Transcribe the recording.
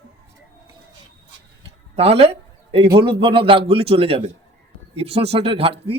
তাহলে এই হলুদ বর্ণ দাগগুলি চলে যাবে। ইপসম সল্টের ঘাটতি।